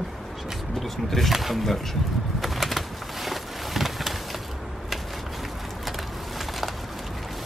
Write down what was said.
Сейчас буду смотреть, что там дальше.